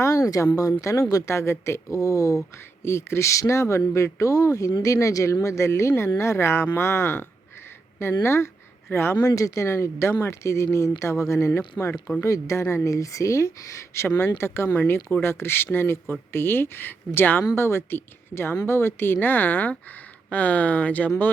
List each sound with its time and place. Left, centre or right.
0.0 s a woman's voice: left
2.0 s speech: left
2.8 s a woman's voice: left
9.2 s a woman's voice: left
17.5 s speech: left